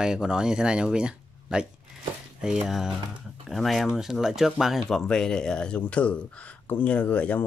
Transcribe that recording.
Của nó như thế này nha quý vị nhé. Đấy. Thì hôm nay em sẽ lấy trước ba cái sản phẩm về để dùng thử cũng như là gửi cho.